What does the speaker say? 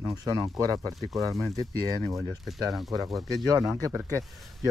Non sono ancora particolarmente pieni, voglio aspettare ancora qualche giorno, anche perché